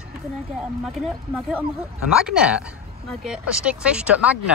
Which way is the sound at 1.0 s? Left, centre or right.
Centre.